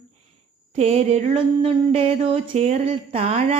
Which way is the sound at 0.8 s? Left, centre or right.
Right.